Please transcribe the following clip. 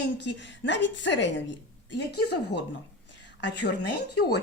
Навіть сиреневі, які завгодно. А чорненькі очі.